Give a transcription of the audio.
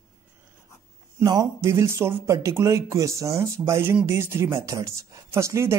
Now we will solve particular equations by using these three methods. Firstly, that